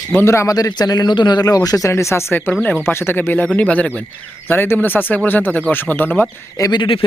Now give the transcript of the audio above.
বন্ধুরা, আমাদের চ্যানেলে নতুন হয়ে থাকলে অবশ্যই চ্যানেলটি সাবস্ক্রাইব করবেন এবং পাশে থাকা বেল আইকনটি বাজিয়ে রাখবেন। যারা ইতিমধ্যে সাবস্ক্রাইব করেছেন তাদেরকে অসংখ্য ধন্যবাদ। এই ভিডিওটি।